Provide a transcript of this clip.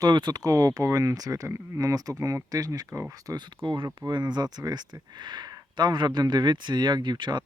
100% повинен цвіти. На наступному тижні 100% вже повинен зацвісти. Там вже будемо дивитися, як дівчата.